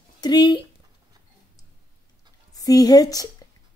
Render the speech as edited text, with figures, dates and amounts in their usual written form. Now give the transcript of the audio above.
3 CH.